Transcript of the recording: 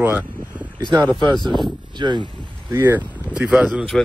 Right. It's now the 1st of June, the year 2020.